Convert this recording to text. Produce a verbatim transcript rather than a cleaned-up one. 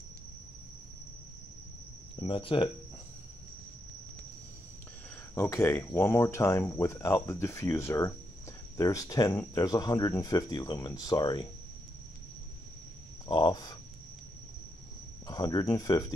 And that's it. Okay, one more time without the diffuser. There's ten, there's a hundred and fifty lumens, sorry. Off, a hundred and fifty.